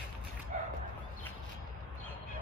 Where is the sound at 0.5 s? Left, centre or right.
Right.